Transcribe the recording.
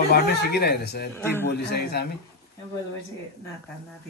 बाट्नु सिकिरहेको रहेछ, यति बोलिसकेको छ हामी। भोलिपर्सि नाता नाति।